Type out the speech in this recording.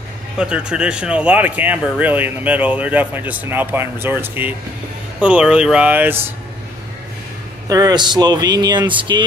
But they're traditional, a lot of camber really in the middle. They're definitely just an alpine resort ski. A little early rise. They're a Slovenian ski.